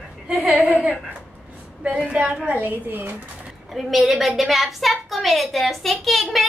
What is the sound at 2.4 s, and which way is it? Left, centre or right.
Speech, right.